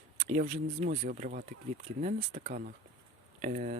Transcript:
Я вже не зможу обривати квітки не на стаканах.